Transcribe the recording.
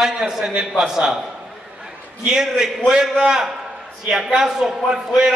En el pasado. ¿Quién recuerda, si acaso, cuál fuera?